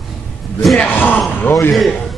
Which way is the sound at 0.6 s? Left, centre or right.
Centre.